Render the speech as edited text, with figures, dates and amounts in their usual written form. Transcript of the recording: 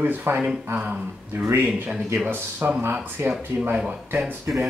Is finding the range, and they give us some marks here obtained by what, 10 students.